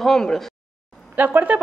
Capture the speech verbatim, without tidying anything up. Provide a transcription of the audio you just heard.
Hombros. La cuarta.